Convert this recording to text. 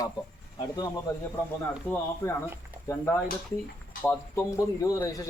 അപ്പോൾ അടുത്ത് നമ്മൾ പരിചയപ്പെടാൻ പോകുന്ന അടുത്തത് ആപ്പയാണ്. 2019-20 രജിസ്ട്രേഷൻ.